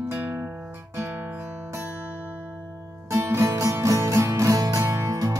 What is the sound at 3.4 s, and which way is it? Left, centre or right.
Music, right.